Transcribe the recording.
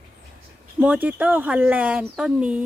โมจิโต้ฮอลแลนด์ต้นนี้